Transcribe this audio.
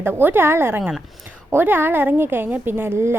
ഒരാൾ ഇറങ്ങണം. ഒരാൾ ഇറങ്ങിക്കഴിഞ്ഞാൽ പിന്നെ.